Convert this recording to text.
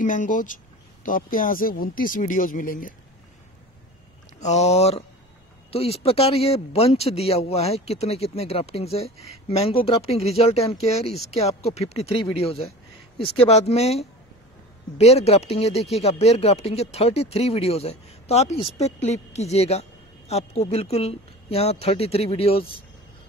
Mangoes, तो आपके यहाँ से 29 वीडियोज मिलेंगे। और तो इस प्रकार ये बंच दिया हुआ है कितने कितने ग्राफ्टिंग से। Mango grafting result and care, इसके आपको 53 वीडियोज है। इसके बाद में बेर ग्राफ्टिंग, ये देखिएगा बेर ग्राफ्टिंग के 33 वीडियोज है। तो आप इस पर क्लिक कीजिएगा, आपको बिल्कुल यहाँ 33 वीडियोज़।